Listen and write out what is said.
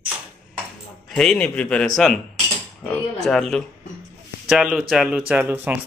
ହେଇନି ପ୍ରିପାରେସନ୍? ହଉ, ଚାଲୁ ଚାଲୁ ଚାଲୁ ଚାଲୁ।